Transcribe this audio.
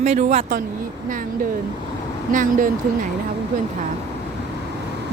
ไม่รู้ว่าตอนนี้นางเดินถึงไหนนะคะเพื่อนๆค่ะ